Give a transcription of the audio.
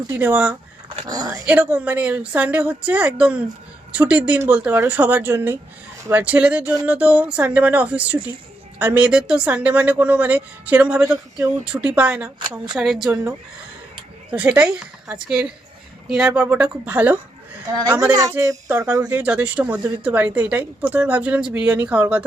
ছুটি নেওয়া, এরকম মানে সানডে হচ্ছে একদম ছুটির দিন বলতে পারো সবার জন্যেই। এবার ছেলেদের জন্য তো সানডে মানে অফিস ছুটি, আর মেয়েদের তো সানডে মানে কোনো মানে সেরমভাবে তো কেউ ছুটি পায় না সংসারের জন্য। তো সেটাই আজকের ডিনার পর্বটা খুব ভালো। আমাদের কাছে তরকা রুটি যথেষ্ট মধ্যবিত্ত বাড়িতে এটাই। প্রথমে ভাবছিলাম যে বিরিয়ানি খাওয়ার কথা।